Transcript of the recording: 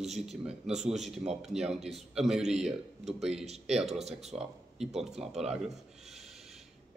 Na sua legítima opinião, disse: a maioria do país é heterossexual e ponto final parágrafo.